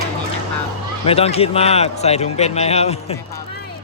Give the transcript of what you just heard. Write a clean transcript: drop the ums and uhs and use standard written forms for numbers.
ไม่ต้องคิดมากใส่ถุงเป็นไหมครับ